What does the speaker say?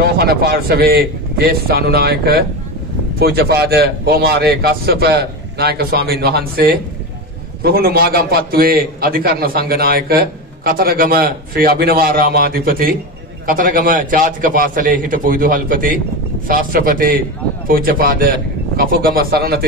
රෝහණ පාර්ශවයේ ජ්‍යෙෂ්ඨ අනුනායක පූජ්‍යපාද හෝමාරේ කස්සප නායක ස්වාමින් වහන්සේ, රුහුණු මාගම්පත්තුවේ අධිකරණ සංඝනායක කතරගම ශ්‍රී අභිනවාරාමාධිපති, කතරගම ජාතික පාසලේ හිටපු විදුහල්පති ශාස්ත්‍රපති පූජ්‍යපාද කපුගම සරණ.